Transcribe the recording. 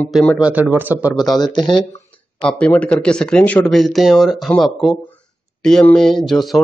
Payment method WhatsApp पर बता देते हैं। आप पेमेंट करके स्क्रीनशॉट भेजते हैं और हम आपको TM में जो 100